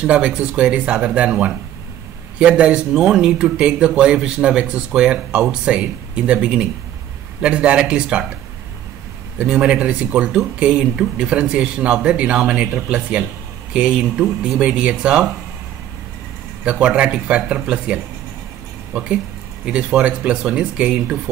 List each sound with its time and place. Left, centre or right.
0.0 s a man's voice: centre
9.4 s a man's voice: centre
16.6 s a man's voice: centre
19.6 s a man's voice: centre